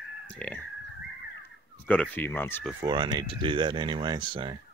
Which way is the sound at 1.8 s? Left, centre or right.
Centre.